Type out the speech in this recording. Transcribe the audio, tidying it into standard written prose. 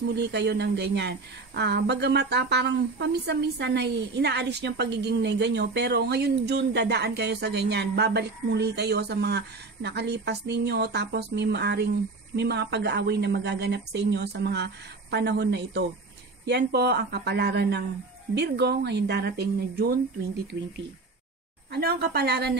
Muli kayo ng ganyan. Bagamat parang pamisa-misa na inaalis niyo ang pagiging nega nyo, pero ngayon June dadaan kayo sa ganyan. Babalik muli kayo sa mga nakalipas ninyo, tapos may mga pag-aaway na magaganap sa inyo sa mga panahon na ito. Yan po ang kapalaran ng Virgo ngayon darating na June 2020. Ano ang kapalaran